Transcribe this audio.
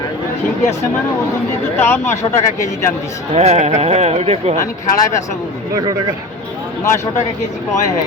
ঠিক আছে, মানে ওজন কিন্তু তাও 900 টাকা কেজি দাম দিছি। হ্যাঁ হ্যাঁ, ওইটা আমি খাড়ায় বেচাবো। 900 টাকা। 900 টাকা কেজি কয়। হ্যাঁ।